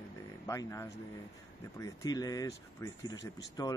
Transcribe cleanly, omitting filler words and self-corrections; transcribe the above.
vainas, de proyectiles, proyectiles de pistola.